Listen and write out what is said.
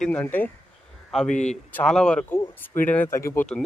ఏంటంటే అవి చాలా వరకు స్పీడ్ అనేది తగ్గిపోతుంది.